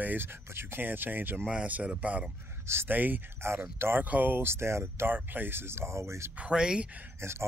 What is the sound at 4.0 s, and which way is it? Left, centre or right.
Speech, right.